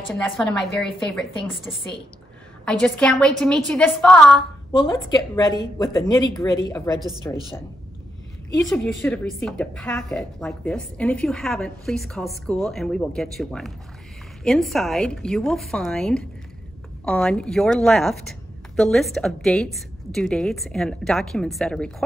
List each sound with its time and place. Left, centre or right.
0.1 s a woman's voice: centre
2.6 s a woman's voice: centre
8.5 s a woman's voice: centre